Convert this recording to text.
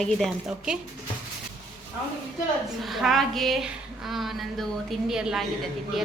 ಆಗಿದೆ ಅಂತ. ಓಕೆ, ಹಾಗೆ ನಂದು ತಿಂಡಿ ಎಲ್ಲ ಆಗಿದೆ. ತಿಂಡಿ.